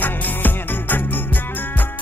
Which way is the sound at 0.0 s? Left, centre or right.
Left.